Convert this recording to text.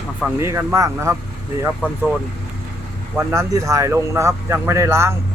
มาฝั่งนี้กันบ้างนะครับ นี่ครับคอนโซล วันนั้นที่ถ่ายลงนะครับ ยังไม่ได้ล้าง